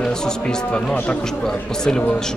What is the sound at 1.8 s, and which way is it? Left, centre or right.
Speech, centre.